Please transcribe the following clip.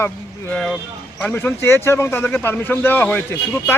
Permission চেয়েছে এবং তাদেরকে পারমিশন দেওয়া হয়েছে। শুধু তাই।